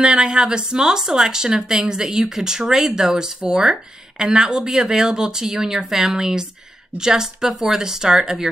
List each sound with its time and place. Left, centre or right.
0.0 s speech: right